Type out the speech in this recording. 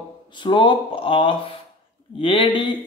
Slope of AD.